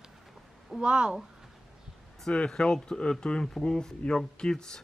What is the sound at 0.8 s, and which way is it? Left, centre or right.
Speech, right.